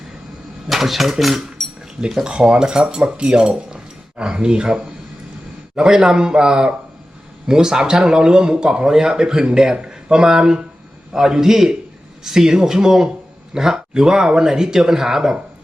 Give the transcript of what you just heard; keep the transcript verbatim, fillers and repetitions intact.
แล้วก็ใช้เป็น เหล็กตะขอนะครับ มาเกี่ยว อ่านี่ครับ เราก็จะนำอ่า หมูสามชั้นของเราหรือว่าหมูกรอบของเราเนี่ยครับไปผึ่งแดดประมาณอาอยู่ที่ สี่ถึงหก ชั่วโมงนะฮะหรือว่าวันไหนที่เจอปัญหาแบบ